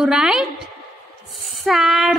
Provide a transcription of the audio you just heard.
Write sad.